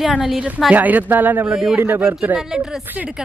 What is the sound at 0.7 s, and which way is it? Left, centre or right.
Speech, right.